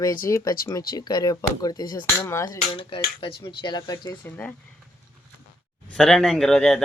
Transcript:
Cabbage, పచ్చిమిర్చి, కరివేపాకు కూడా తీసేసుకున్నాం. మాస్టర్ చూడండి పచ్చిమిర్చి ఎలా కట్ చేసిందా. సరే అండి, ఇంక రోజు అయితే.